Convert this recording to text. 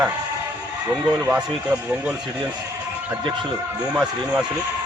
Ongole Vasavi club Ongole citizens అధ్యక్షులు భూమా శ్రీనివాసులు.